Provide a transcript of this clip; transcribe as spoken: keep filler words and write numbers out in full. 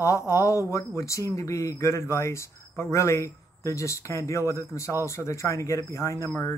All, all what would seem to be good advice, but really they just can't deal with it themselves, so they're trying to get it behind them or